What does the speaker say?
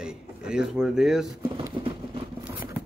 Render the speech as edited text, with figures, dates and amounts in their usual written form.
It is what it is.